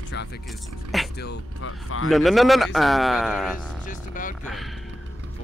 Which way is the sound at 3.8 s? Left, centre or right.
Left.